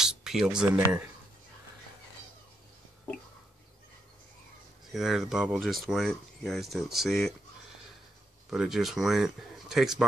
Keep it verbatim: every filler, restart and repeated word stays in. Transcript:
Peels in there. See there, the bubble just went. You guys didn't see it, but it just went. It takes about